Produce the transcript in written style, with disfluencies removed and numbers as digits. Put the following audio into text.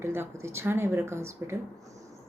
दाखवते. छान आहे बरं का हॉस्पिटल.